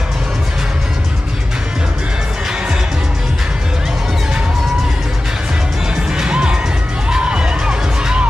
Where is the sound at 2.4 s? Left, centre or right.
Centre.